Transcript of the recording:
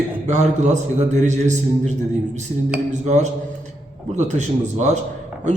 Beher glass ya da dereceli silindir dediğimiz bir silindirimiz var. Burada taşımız var.